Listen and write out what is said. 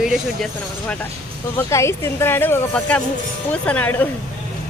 Video shoot చేస్తున్నాం అనమాట. ఒక పక్క ఐస్ తింటున్నాడు, ఒక పక్క పూస్తున్నాడు.